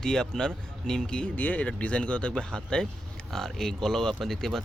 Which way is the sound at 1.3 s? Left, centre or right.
Left.